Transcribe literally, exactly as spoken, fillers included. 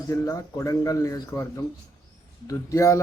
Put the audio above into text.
జిల్లా కొడంగల్ నియోజకవర్గం దుద్యాల.